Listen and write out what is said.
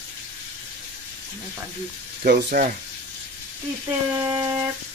Ini Pak Di. Gak usah. Titip.